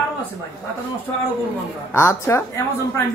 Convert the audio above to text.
আরো আছে ভাই, মাথা নষ্ট আরো করবো আমরা। আচ্ছা, অ্যামাজন প্রাইম।